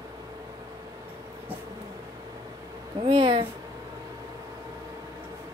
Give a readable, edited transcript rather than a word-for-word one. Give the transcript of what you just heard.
Come here.